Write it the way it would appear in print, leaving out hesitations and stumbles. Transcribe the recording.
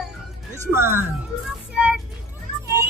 Which one?